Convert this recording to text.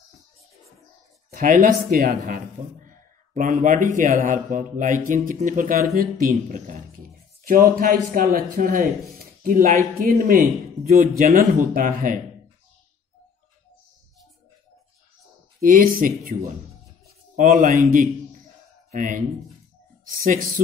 Thallus के आधार पर, plant body के आधार पर लाइकेन कितने प्रकार के हैं? तीन प्रकार के। चौथा इसका लक्षण है कि लाइकेन में जो जनन होता है एसेक्सुअल, अलैंगिक एंड सेक्सुअल।